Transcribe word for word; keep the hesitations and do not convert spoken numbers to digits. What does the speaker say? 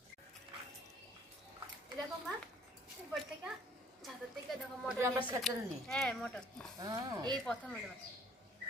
দেখো মা, উপর থেকে ছাদের থেকে দেখো মটর। আমরা খেতেন নি। হ্যাঁ, মটর। এই প্রথম হলো।